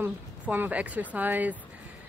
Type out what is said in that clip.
Form of exercise.